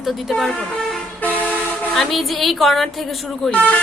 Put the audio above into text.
তো দিতে পারবো না। আমি যে এই কর্নার থেকে শুরু করি।